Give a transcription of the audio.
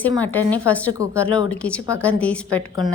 మటన్ని first కుక్కర్లో ఉడికించి పక్కన తీసి పెట్టుకున్నాను.